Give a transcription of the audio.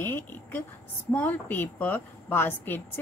एक small paper basket से।